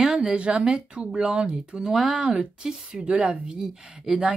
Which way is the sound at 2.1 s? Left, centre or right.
Centre.